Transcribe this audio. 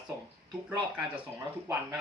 ส่งทุกรอบการจัดส่งแล้วทุกวันนะ